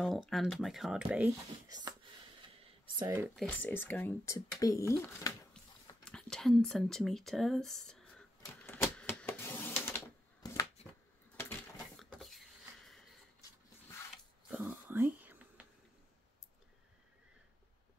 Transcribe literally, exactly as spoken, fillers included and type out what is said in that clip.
And my card base. So this is going to be ten centimeters by